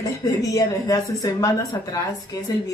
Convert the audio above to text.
Les debía desde hace semanas atrás, que es el